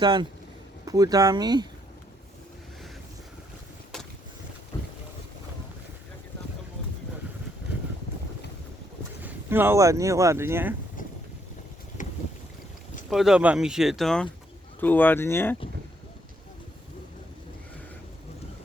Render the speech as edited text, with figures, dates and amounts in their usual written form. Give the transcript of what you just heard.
Ten płytami. No ładnie, ładnie. Podoba mi się to. Tu ładnie.